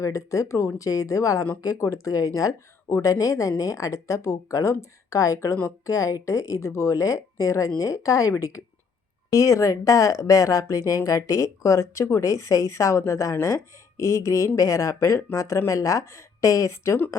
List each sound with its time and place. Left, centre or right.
0.0 s speech: left